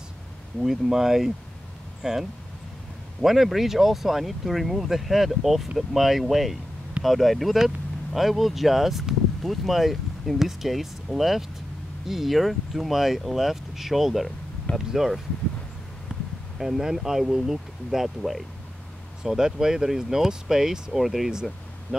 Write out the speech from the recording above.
With my hand. When I bridge also, I need to remove the head of my way. How do I do that? I will just put my, in this case, left ear to my left shoulder. Observe. And then I will look that way. So that way there is no space, or there is